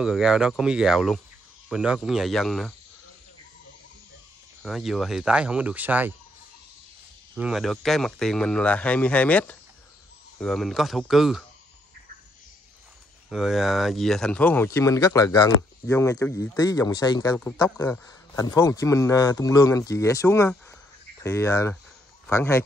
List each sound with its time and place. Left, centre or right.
0.0 s speech: centre
4.6 s speech: centre
7.3 s speech: centre
13.3 s speech: centre